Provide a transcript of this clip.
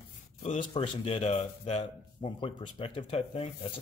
Oh, this person did that 1 point perspective type thing. That's a